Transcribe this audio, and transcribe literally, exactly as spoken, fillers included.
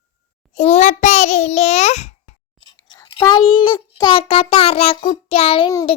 നിങ്ങളെ പേരില് പല്ലുത്തേക്ക തറ കുട്ടികളുണ്ട്.